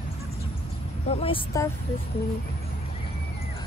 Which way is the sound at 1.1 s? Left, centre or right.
Centre.